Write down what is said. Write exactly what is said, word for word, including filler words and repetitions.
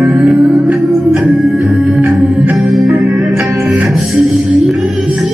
শিশিরে।